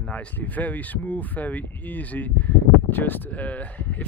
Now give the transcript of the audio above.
Nicely, very smooth, very easy. Just if